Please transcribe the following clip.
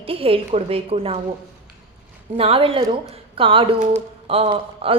ಹೇಳ್ಕೊಡಬೇಕು ನಾವು. ನಾವೆಲ್ಲರೂ ಕಾಡು.